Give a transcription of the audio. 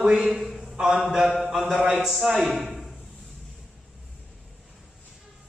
Weight on the right side.